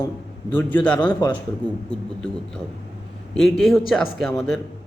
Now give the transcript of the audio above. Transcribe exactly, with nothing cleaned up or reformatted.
ধৈর্য ধারণে পরস্পরকে উদ্বুদ্ধ করতে হবে। এইটাই হচ্ছে আজকে আমাদের।